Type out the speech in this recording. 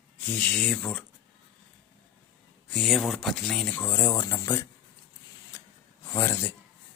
A board பார்த்தீங்கன்னா எனக்கு ஒரே ஒரு நம்பர் வருது.